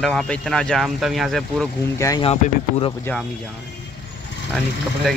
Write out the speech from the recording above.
वहाँ पे इतना जाम था, यहाँ से पूरा घूम के आए, यहाँ पे भी पूरा जाम ही जाम है। कब तक।